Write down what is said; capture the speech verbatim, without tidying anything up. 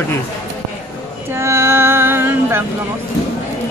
Aquí. Dun, vamos.